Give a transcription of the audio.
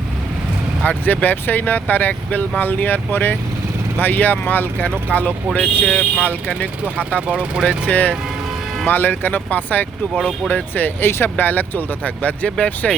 আর যে ব্যবসায়ী না, তার এক বেল মাল নেওয়ার পরে ভাইয়া মাল কেন কালো পড়েছে, মাল কেন একটু হাতা বড় পড়েছে, মালের কেন পাশা একটু বড় পড়েছে, এইসব ডায়লগ চলতে থাকবে। আর যে ব্যবসায়ী